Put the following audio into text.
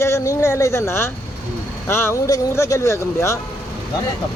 நீங்களே இல்லை தானே? உங்கள்கிட்ட தான் கேள்வி கேட்க முடியும்.